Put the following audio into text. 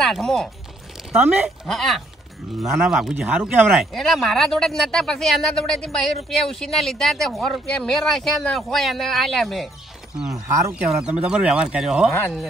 હાથમાં. તમે? હા. ના ના વાઘુજી, સારું કેવરાય. એટલે મારા જોડે જ નતા, પછી એના જોડેથી 2 રૂપિયા ઉછીના લીધા, તે 100 રૂપિયા મેં રાખ્યા ને હોય એને આલ્યા મેં. સારું કેવરાય, તમે તમારો વ્યવહાર કર્યો હો. હા.